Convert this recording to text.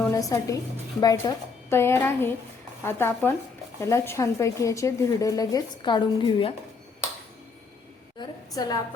बनवण्यासाठी बॅटर तयार आहे. आता आपण याला छानपैकी याचे धिरडे लगेच काढून घेऊया. तर चला आपण.